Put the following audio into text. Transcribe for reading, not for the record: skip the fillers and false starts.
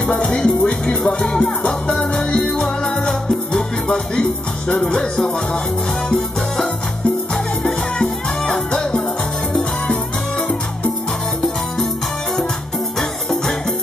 Pa' ti, whisky pa' mí, Fontana y Igualada, yupi pa' ti, cerveza pa' acá.